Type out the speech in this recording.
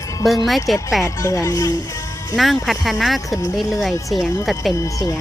เบิ่งมา7-8 เดือนนี่นางพัฒนาขึ้นเรื่อยๆ เสียงก็เต็มเสียง